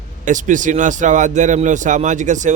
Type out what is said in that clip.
SP Srinivasarao ఆధ్వర్యంలో సామాజిక సేవ.